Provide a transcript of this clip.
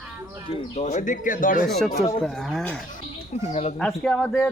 ওইদিকে দর্শক শ্রোতা, হ্যাঁ। আজকে আমাদের।